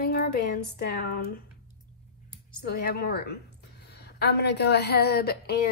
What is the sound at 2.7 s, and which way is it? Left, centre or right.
A woman's voice, left.